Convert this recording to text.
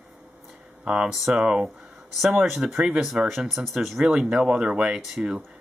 So similar to the previous version, since there's really no other way to